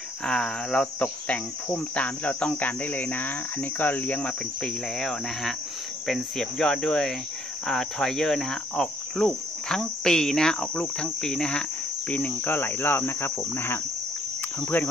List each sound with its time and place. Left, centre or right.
0.2 s cricket: centre
4.9 s cricket: centre
12.1 s cricket: left
12.4 s cricket: left